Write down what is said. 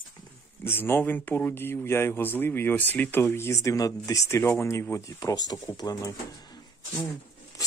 Знов він порудів, я його злив і ось літо їздив на дистильованій воді, просто купленої. Ну,